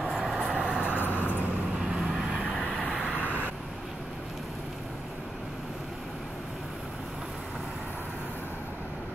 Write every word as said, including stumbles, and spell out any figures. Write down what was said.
(no speech)